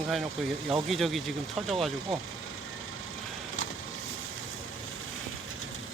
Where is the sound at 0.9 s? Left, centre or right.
Centre.